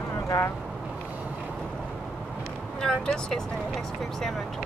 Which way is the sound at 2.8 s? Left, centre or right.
Centre.